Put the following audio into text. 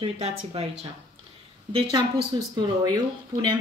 Uitați-vă aici. Deci am pus usturoiul, punem